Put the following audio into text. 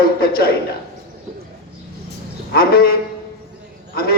বলতে চাই না। আমি।